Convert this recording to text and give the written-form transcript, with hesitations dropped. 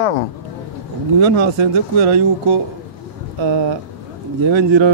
Ubwo iyo ntasenze kubera yuko njyewe ngira.